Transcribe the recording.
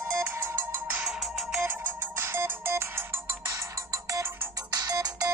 (no speech)